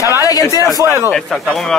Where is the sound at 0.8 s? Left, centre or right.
Right.